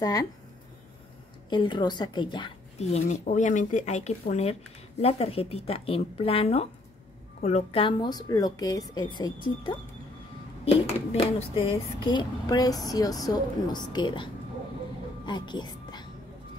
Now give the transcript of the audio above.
El rosa que ya tiene. Obviamente hay que poner la tarjetita en plano. Colocamos lo que es el sellito y vean ustedes qué precioso nos queda. Aquí está.